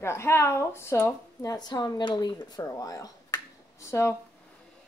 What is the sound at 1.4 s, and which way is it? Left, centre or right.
A woman's voice, left.